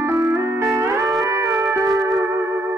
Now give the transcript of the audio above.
(no speech)